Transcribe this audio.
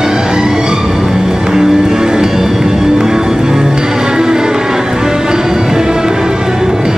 (no speech)